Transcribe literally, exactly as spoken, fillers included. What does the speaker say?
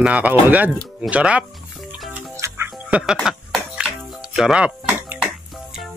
Nakaw agad. Ang sarap. Sarap.